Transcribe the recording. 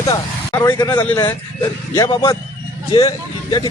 कारवाई करण्यात आलेली आहे. तर याबाबत जे या ठिकाणी.